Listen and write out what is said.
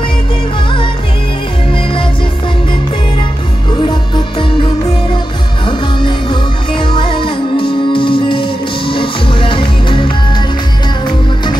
दीवानी मिला जो संग तेरा, उड़ा पतंग मेरा हवा में होके मलंग। मैं छोड़ा ही घर बार मेरा।